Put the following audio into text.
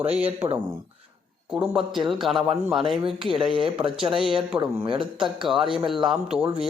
ஏற்படும். குடும்பத்தில் கணவன் மனைவிக்கு இடையே பிரச்சனை ஏற்படும். எடுத்த காரியமெல்லாம் தோல்வி.